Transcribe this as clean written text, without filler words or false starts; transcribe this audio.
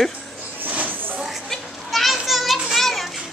تعال.